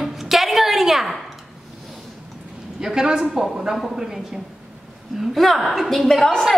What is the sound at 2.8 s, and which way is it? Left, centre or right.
Speech, centre.